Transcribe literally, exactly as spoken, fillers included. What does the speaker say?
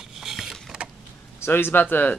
So he's about to